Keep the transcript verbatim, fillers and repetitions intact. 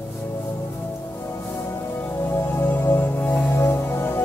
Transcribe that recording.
(no speech)